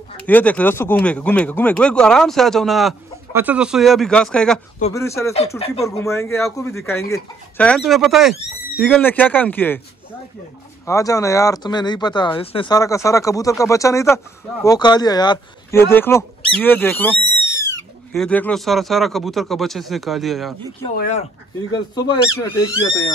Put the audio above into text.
ये देख लो दोस्तों, घूमेगा घूमेगा घूमेगा, आराम से आ जाओ ना। अच्छा दोस्तों ये अभी घास खाएगा तो फिर इंशाल्लाह इसको चुटकी पर घुमाएंगे, आपको भी दिखाएंगे। शायद तुम्हें पता है ईगल ने क्या काम किया है? आ जाओ ना यार, तुम्हें नहीं पता, इसने सारा का सारा कबूतर का बच्चा नहीं था वो खा लिया यार। ये देख लो, ये देख लो, ये देख लो, सारा सारा कबूतर का बच्चा इसने खा लिया यार। ये क्या हुआ यार? ईगल सुबह इसने अटैक किया था यार।